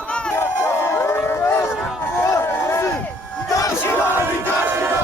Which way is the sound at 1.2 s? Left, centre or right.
Left.